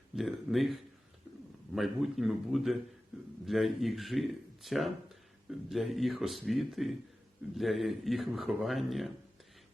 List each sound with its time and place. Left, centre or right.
0.2 s speech: centre